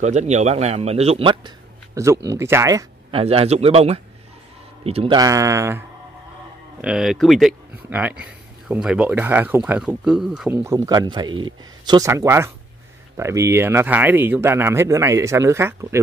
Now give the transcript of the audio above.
Có rất nhiều bác làm mà nó rụng mất, rụng cái trái, rụng cái bông ấy, thì chúng ta cứ bình tĩnh. Đấy, không phải vội đâu, không cần phải sốt sắng quá đâu. Tại vì na Thái thì chúng ta làm hết đứa này sang đứa khác đều.